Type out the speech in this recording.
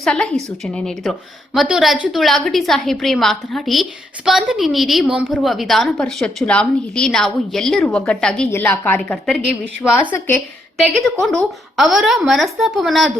ಸಲಹೆ ಸೂಚನೆ ನೀಡಿದರು. ಮತ್ತು ರಾಜು ಉಳ್ಳಾಗಡ್ಡಿ ಸಾಹೇಬ್ರೆ ಮಾತನಾಡಿ, ಸ್ಪಂದನೆ ನೀಡಿ ಮುಂಬರುವ ವಿಧಾನ ಪರಿಷತ್ ಚುನಾವಣೆಯಲ್ಲಿ ನಾವು ಎಲ್ಲರೂ ಒಗ್ಗಟ್ಟಾಗಿ ಎಲ್ಲಾ ಕಾರ್ಯಕರ್ತರಿಗೆ ವಿಶ್ವಾಸಕ್ಕೆ ತೆಗೆದುಕೊಂಡು ಅವರ ಮನಸ್ತಾಪವನ್ನ.